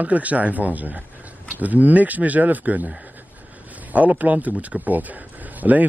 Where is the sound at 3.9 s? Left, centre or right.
Right.